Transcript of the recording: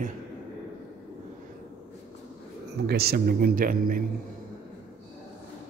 مجسم لجندي ألماني.